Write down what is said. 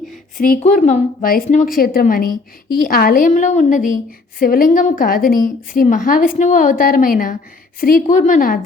శ్రీకూర్మం వైష్ణవ క్షేత్రం అని, ఈ ఆలయంలో ఉన్నది శివలింగము కాదని, శ్రీ మహావిష్ణువు అవతారమైన శ్రీకూర్మనాథ.